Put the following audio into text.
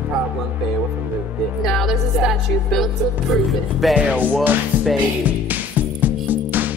Problem, Beowulf removed it. Now there's a statue built to prove it. Beowulf, baby.